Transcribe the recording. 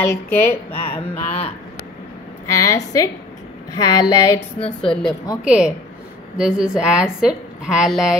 Acid ஹாலைட்ஸ்னு சொல்லும். Okay, this is acid halide.